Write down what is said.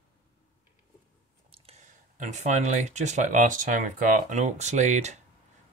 And finally, just like last time, we've got an aux lead.